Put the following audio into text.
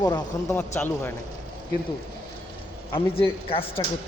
পর এখন তো আমার চালু হয় না, কিন্তু আমি যে কাজটা করতে।